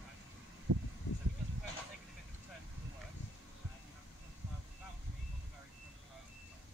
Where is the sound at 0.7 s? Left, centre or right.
Right.